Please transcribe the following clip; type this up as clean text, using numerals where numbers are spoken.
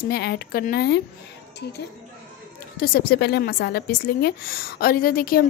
इसमें ऐड करना है, ठीक है। तो सबसे पहले हम मसाला पीस लेंगे। और इधर देखिए हम।